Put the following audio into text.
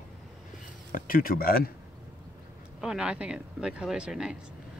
Not too, too bad. Oh no, I think the colors are nice.